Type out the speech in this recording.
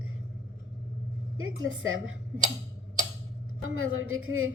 Як для себе. Саме завдяки.